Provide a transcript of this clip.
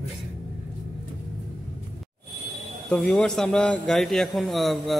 তো ভিউয়ার্স, আমরা গাড়িটি এখন